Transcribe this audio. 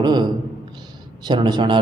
ಶರಣ.